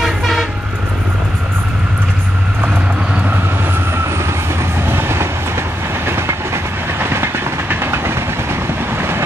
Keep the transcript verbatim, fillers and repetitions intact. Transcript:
(no speech)